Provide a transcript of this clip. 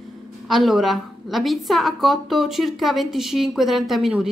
Allora, la pizza ha cotto circa 25-30 minuti.